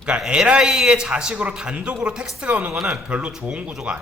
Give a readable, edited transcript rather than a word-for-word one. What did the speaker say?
그러니까 li의 자식으로 단독으로 텍스트가 오는 거는 별로 좋은 구조가 아니에요.